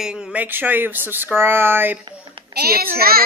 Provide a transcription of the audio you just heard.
Make sure you subscribe to your channel.